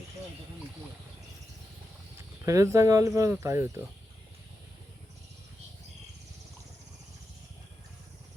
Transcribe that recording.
Fresh জায়গা হলে পরে তো তাই হতো।